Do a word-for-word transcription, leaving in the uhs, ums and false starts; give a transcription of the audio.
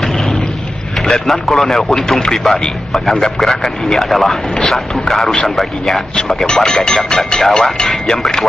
Letnan Kolonel Untung Pribadi menganggap gerakan ini adalah satu keharusan baginya sebagai warga Cakrabirawa yang berkewajiban.